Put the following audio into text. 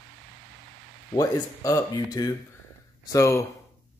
What is up, YouTube? So,